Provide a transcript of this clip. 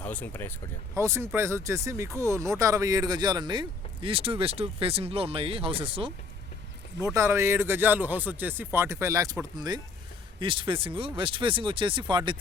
Housing price కూడా చెప్పండి. Housing price వచ్చేసి మీకు 167 గజాలండి. ఈస్ట్ వెస్ట్ ఫేసింగ్లో ఉన్నాయి హౌసెస్. 167 గజాలు హౌస్ వచ్చేసి 45 ల్యాక్స్ పడుతుంది east facing. West facing వచ్చేసి 43.